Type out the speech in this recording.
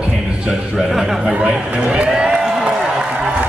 Came as Judge Dredd. Am I right?